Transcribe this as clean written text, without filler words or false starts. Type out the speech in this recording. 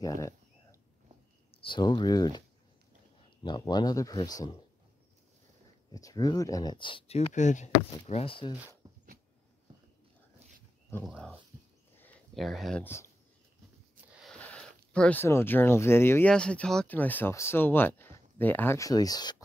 Get it. So rude. Not one other person. It's rude and it's stupid. It's aggressive. Oh well. Airheads. Personal journal video. Yes, I talk to myself. So what? They actually